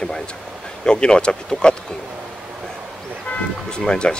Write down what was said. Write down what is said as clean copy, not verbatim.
많이 잡고 여기는 어차피 똑같은 거예요. 네. 무슨 말인지 아시죠?